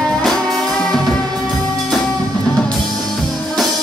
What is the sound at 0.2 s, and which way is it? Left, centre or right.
Music, centre.